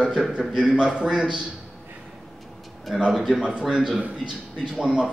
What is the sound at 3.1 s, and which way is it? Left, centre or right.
Speech, centre.